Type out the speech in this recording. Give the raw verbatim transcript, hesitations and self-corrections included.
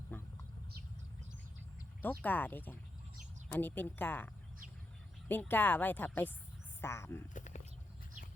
นะ ตกกาเด้จ้ะ อันนี้เป็นกา เป็นกาไว้ถ้าไปสาม